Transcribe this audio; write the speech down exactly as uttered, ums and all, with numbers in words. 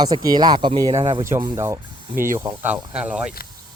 สกีลากก็มีนะท่านผู้ชมเดี๋ยวมีอยู่ของเก่าห้าร้อย